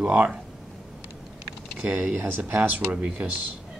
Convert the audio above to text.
Okay, it has a password because